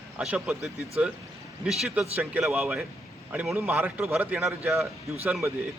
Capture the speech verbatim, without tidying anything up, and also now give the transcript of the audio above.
अशा पद्धतीचं निश्चितच शंकेला वाव आहे. आणि म्हणून महाराष्ट्रभरात येणाऱ्या ज्या दिवसांमध्ये एक